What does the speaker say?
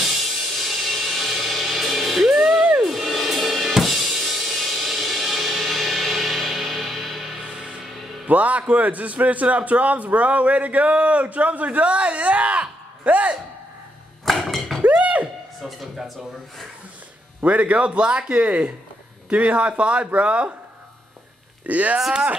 Woo! Blackwood, just finishing up drums, bro. Way to go. Drums are done. Yeah. Hey. Woo! So stoked that's over. Way to go, Blackie. Give me a high five, bro. Yeah.